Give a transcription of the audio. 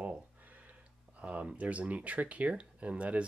There's a neat trick here, and that is